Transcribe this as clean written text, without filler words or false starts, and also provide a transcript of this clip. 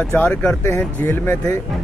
प्रचार करते हैं, जेल में थे।